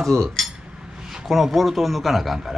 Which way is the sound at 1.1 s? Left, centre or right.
Centre.